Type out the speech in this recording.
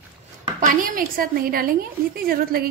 पानी हम एक साथ नहीं डालेंगे, जितनी ज़रूरत लगेगी।